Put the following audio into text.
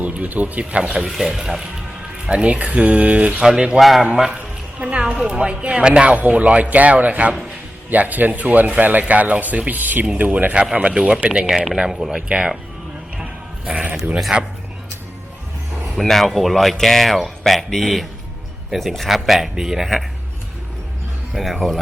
YouTube ที่ทำคำวิเศษนะครับ อันนี้คือเขาเรียกว่ามะ มะนาวโหลอยแก้ว มะนาวโหลอยแก้วนะครับ อยากเชิญชวนแฟนรายการลองซื้อไปชิมดูนะครับเอามาดูว่าเป็นยังไงมะนาวโหลอยแก้ว ดูนะครับ มะนาวโหลอยแก้ว แปลกดี เป็นสินค้าแปลกดีนะฮะ มะนาวโหล